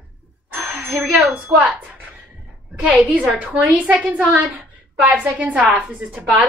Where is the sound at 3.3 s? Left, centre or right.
Right.